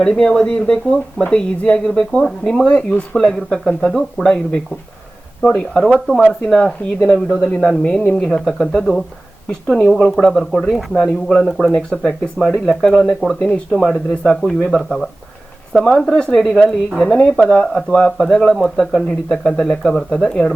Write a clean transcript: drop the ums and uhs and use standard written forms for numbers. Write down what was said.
ಕಡಿಮೆ ಅವಧಿ ಇರಬೇಕು ಮತ್ತು ಈಸಿಯಾಗಿರಬೇಕು, ನಿಮಗೆ ಯೂಸ್ಫುಲ್ ಆಗಿರ್ತಕ್ಕಂಥದ್ದು ಕೂಡ ಇರಬೇಕು. ನೋಡಿ, 60 ಮಾರ್ಕ್ಸಿನ ಈ ದಿನ ವಿಡಿಯೋದಲ್ಲಿ ನಾನು ಮೇನ್ ನಿಮಗೆ ಹೇಳ್ತಕ್ಕಂಥದ್ದು ಇಷ್ಟು. ನೀವುಗಳು ಕೂಡ ಬರ್ಕೊಡ್ರಿ. ನಾನು ಇವುಗಳನ್ನು ಕೂಡ ನೆಕ್ಸ್ಟ್ ಪ್ರಾಕ್ಟೀಸ್ ಮಾಡಿ ಲೆಕ್ಕಗಳನ್ನೇ ಕೊಡ್ತೀನಿ. ಇಷ್ಟು ಮಾಡಿದರೆ ಸಾಕು, ಇವೇ ಬರ್ತಾವೆ. ಸಮಾಂತರ ಶ್ರೇಣಿಗಳಲ್ಲಿ ಎನ್ನನೇ ಪದ ಅಥವಾ ಪದಗಳ ಮೊತ್ತ ಕಂಡುಹಿಡಿತಕ್ಕಂಥ ಲೆಕ್ಕ ಬರ್ತದೆ. 2.